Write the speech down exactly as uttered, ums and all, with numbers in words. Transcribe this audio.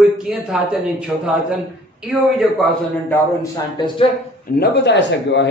اهي ڪيئن ٿا اچن ۽ ڇو ٿا اچن، اهو به جيڪو آهي سو هنن ڊارون سائنٽسٽ نه ٻڌائي سگهيو آهي.